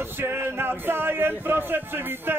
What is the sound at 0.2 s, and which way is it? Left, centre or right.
Speech, right.